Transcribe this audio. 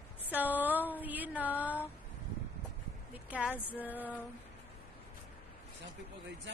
So, you know, the castle. Some people, they jump.